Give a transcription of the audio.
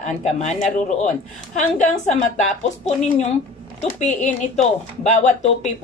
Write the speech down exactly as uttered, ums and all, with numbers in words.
Ka man naruroon. Hanggang sa matapos po ninyong tupiin ito. Bawat tupi.